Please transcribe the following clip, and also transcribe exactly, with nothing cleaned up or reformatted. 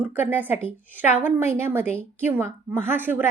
दूर करण्यासाठी श्रावण महिन्यामध्ये किंवा महाशिवरात्री.